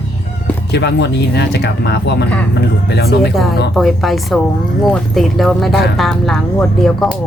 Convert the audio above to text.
คิดว่างวดนี้น่าจะกลับมาเพราะว่ามันหลุดไปแล้วเนาะแม่ครู เสียดาย เนาะ ปล่อยไปสองงวดติดแล้วไม่ได้ตามหลังงวดเดียวก็ออก